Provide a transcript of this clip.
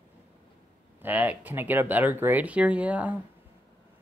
Can I get a better grade here? Yeah.